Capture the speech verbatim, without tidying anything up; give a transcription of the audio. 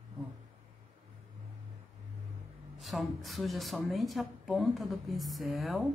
Ó. Só, suja somente a ponta do pincel.